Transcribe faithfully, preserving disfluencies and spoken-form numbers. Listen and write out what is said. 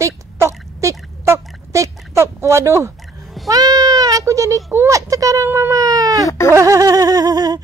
Tik tok, tik tok, tik tok. Waduh. Wah, aku jadi kuat sekarang, Mama. Wah.